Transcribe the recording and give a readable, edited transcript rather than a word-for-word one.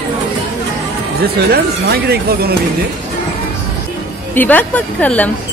Bize söyler misin hangi renk vagona bindi? Bir bak bakalım.